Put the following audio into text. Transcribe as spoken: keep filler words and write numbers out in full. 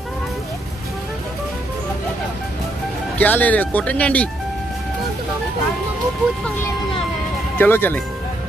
क्या ले रहे हो? Cotton candy? भूत बंगले में जाना है। चलो चलें।